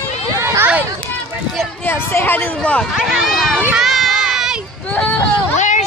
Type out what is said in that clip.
Hi. Yeah, say hi to the vlog. Hi. Where's